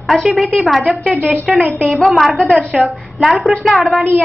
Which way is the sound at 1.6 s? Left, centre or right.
Right.